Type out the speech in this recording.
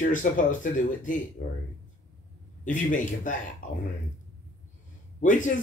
You're supposed to do it too. Right. If you make a vow. Right. Which is